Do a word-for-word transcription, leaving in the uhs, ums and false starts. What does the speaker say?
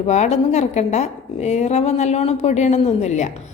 ഒരുപാടൊന്നും കറക്കണ്ട, റവ നല്ലോണം പൊടിയണമെന്നൊന്നുമില്ല.